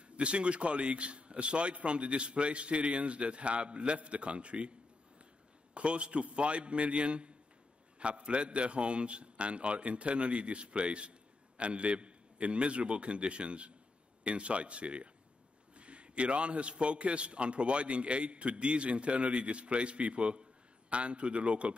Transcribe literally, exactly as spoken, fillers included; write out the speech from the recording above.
Distinguished colleagues, aside from the displaced Syrians that have left the country, close to five million have fled their homes and are internally displaced and live in miserable conditions inside Syria. Iran has focused on providing aid to these internally displaced people and to the local.